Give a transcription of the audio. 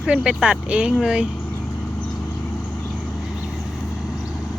ขึ้นไปตัดเองเลย